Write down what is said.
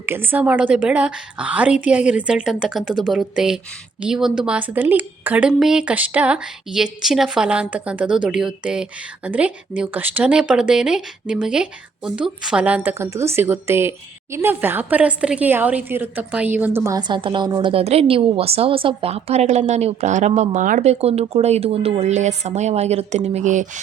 ಕೆಲಸ ಮಾಡೋದೇ ಬೇಡ, ಆ ರೀತಿಯಾಗಿ ರಿಸಲ್ಟ್ ಅಂತಕ್ಕಂಥದ್ದು ಬರುತ್ತೆ. ಈ ಒಂದು ಮಾಸದಲ್ಲಿ ಕಡಿಮೆ ಕಷ್ಟ, ಹೆಚ್ಚಿನ ಫಲ ಅಂತಕ್ಕಂಥದ್ದು ದೊರೆಯುತ್ತೆ. ಅಂದರೆ ನೀವು ಕಷ್ಟನೇ ಪಡದೇನೆ ನಿಮಗೆ ಒಂದು ಫಲ ಅಂತಕ್ಕಂಥದ್ದು ಸಿಗುತ್ತೆ. ಇನ್ನು ವ್ಯಾಪಾರಸ್ಥರಿಗೆ ಯಾವ ರೀತಿ ಇರುತ್ತಪ್ಪ ಈ ಒಂದು ಮಾಸ ಅಂತ ನಾವು ನೋಡೋದಾದರೆ, ನೀವು ಹೊಸ ಹೊಸ ವ್ಯಾಪಾರಗಳನ್ನು ನೀವು ಪ್ರಾರಂಭ ಮಾಡಬೇಕು ಅಂದರೂ ಕೂಡ ಇದು ಒಂದು ಒಳ್ಳೆಯ ಸಮಯವಾಗಿರುತ್ತೆ ನಿಮಗೆ.